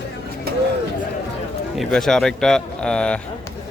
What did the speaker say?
এই পাশে আরেকটা।